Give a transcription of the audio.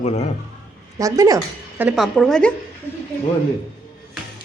না। লাগবে না? তাহলে পাঁপড় ভাজা। ও নে।